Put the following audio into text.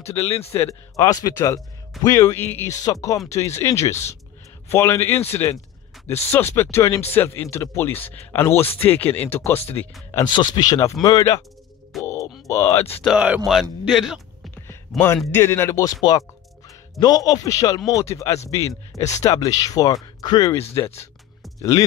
To the Linstead Hospital, where he succumbed to his injuries. Following the incident, the suspect turned himself into the police and was taken into custody on suspicion of murder. Bombard star, man dead. Man dead in the bus park. No official motive has been established for Creary's death.